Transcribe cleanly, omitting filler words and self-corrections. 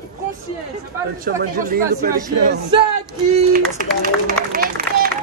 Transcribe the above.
Consciência. Tô te chamando de lindo, Pericão. Segue!